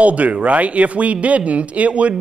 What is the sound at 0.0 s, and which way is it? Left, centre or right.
A man's voice, right.